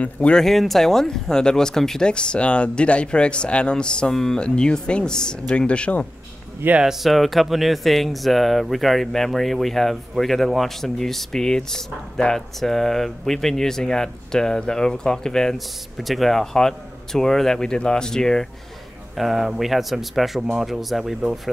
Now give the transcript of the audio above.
We are here in Taiwan. That was Computex. Did HyperX announce some new things during the show? Yeah, so a couple new things regarding memory. We're going to launch some new speeds that we've been using at the overclock events, particularly our hot tour that we did last year. We had some special modules that we built for